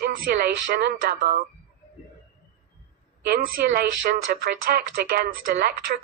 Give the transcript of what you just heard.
Insulation and double insulation to protect against electrical.